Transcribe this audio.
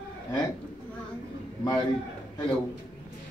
Hein? Marie. Elle est où?